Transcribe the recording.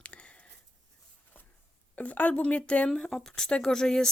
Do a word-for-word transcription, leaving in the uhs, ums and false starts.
W albumie tym, oprócz tego, że jest